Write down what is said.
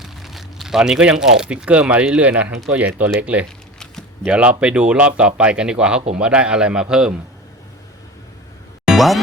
ตอนนี้ก็ยังออก figure มาเรื่อยๆนะทั้งตัวใหญ่ตัวเล็กเลย เดี๋ยวเราไปดูรอบต่อไปกันดีกว่าครับผมว่าได้อะไรมาเพิ่ม One.